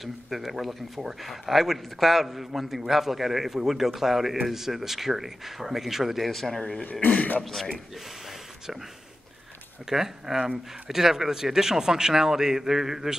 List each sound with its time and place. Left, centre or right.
0.0 s a man's voice: centre
6.6 s speech: left
7.4 s speech: centre
9.8 s a man's voice: centre